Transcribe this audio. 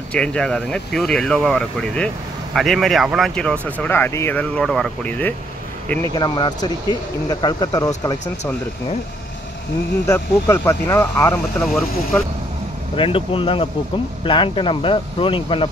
Change ஆகாதுங்க, pure எல்லோவாக வரக்கூடியது. அதேமாதிரி அவலாஞ்சி ரோசஸை விட அதிக இதழ்களோடு வரக்கூடியது. இன்றைக்கி நம்ம நர்சரிக்கு இந்த கல்கத்தா ரோஸ் கலெக்ஷன்ஸ் வந்திருக்குங்க. இந்த பூக்கள் பார்த்திங்கன்னா ஆரம்பத்தில் ஒரு பூக்கள் ரெண்டு பூன்னு தாங்க பூக்கும். பிளான்ட்டை நம்ம ப்ரூனிங் பண்ண.